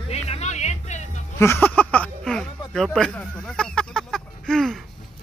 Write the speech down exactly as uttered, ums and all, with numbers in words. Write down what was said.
Sí, no, no avientes. Qué pe-